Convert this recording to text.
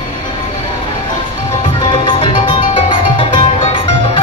(no speech)